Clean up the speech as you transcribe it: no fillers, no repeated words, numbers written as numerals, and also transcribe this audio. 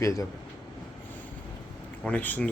পেয়ে যাবেন। অনেক সুন্দর।